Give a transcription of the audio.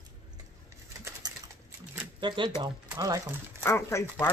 They're good though. I like them. I don't taste barbecue.